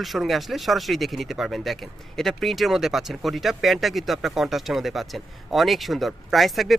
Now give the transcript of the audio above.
শোরুমে আসলে সরাসরি দেখে নিতে পারবেন। দেখেন এটা প্রিন্টের মধ্যে পাচ্ছেন কোটিটা, প্যান্টটা কিন্তু আপনার কন্ট্রাস্টের মধ্যে পাচ্ছেন, অনেক সুন্দর। প্রাইস থাকবে।